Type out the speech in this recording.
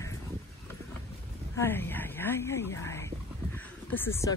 Ay, ay, ay, ay, ay. This is so